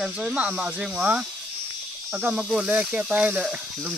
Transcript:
Enjoy mahmah zing ua. A gam a gul le ke tai le lung.